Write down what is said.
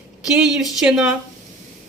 Київщина.